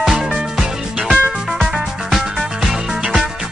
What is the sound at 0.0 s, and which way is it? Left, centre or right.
Music, centre.